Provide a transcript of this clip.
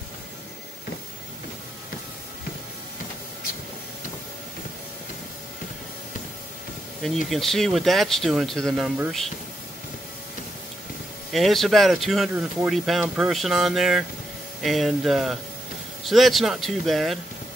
And you can see what that's doing to the numbers. And it's about a 240-pound person on there. And so that's not too bad.